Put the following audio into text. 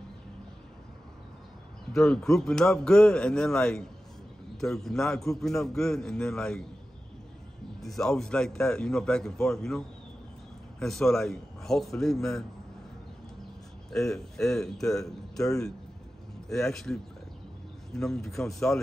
They're grouping up good, and then like they're not grouping up good, and then like it's always like that, you know, back and forth, you know? And so like hopefully, man, it actually, you know, becomes solid.